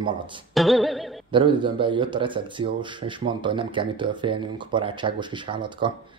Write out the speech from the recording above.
Malac. De rövid időn belül jött a recepciós, és mondta, hogy nem kell mitől félnünk, barátságos kis állatka.